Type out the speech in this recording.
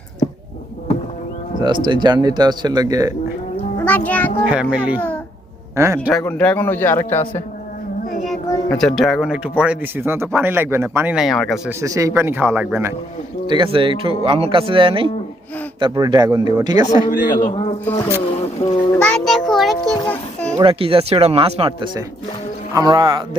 Just এই জার্নিটা হচ্ছে লাগে ফ্যামিলি। হ্যাঁ, ড্রাগন, ড্রাগন ওই যে আরেকটা আছে। আচ্ছা, ড্রাগন একটু পরে দিছি, তোমার তো পানি লাগবে না, পানি নাই আমার কাছে, সেই পানি খাওয়া লাগবে না, ঠিক আছে? একটু আমার কাছে যায় নেই, তারপরে ড্রাগন দেবো, ঠিক আছে? ওরা কি যাচ্ছে? ওরা মাছ মারতেছে। আমরা।